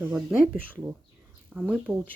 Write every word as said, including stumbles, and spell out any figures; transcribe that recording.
В одне пішло, а ми, виходить,